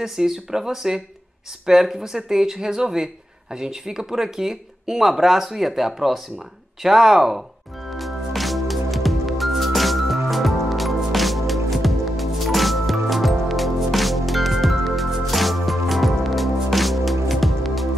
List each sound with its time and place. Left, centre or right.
0.0 s speech: centre
7.9 s music: centre